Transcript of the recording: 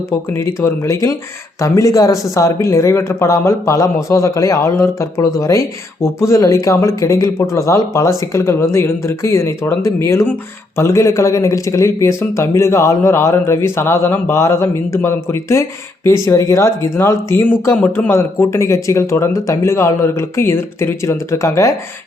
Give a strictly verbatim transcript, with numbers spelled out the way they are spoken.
போக்கு நீடித்து வரும் நிலையில் தமிழக அரசு சார்பில் நிறைவேற்றப்படாமல் பல மசோதாக்களை ஆளுநர் தற்பொழுது வரை ஒப்புதல் அளிக்காமல் கிடங்கில் போட்டுள்ளதால் பல சிக்கல்கள் வந்து எழுந்திருக்கு. இதனைத் தொடர்ந்து மேலும் பல்கலைக்கழக நிகழ்ச்சிகளில் பேசும் தமிழக ஆளுநர் ஆர் என் ரவி சனாதனம், பாரதம், இந்து மதம் குறித்து பேசி வருகிறார். இதனால் திமுக மற்றும் அதன் கூட்டணி கட்சிகள் தொடர்ந்து தமிழக ஆளுநர்களுக்கு எதிர்ப்பு தெரிவித்து வந்துட்டு இருக்காங்க.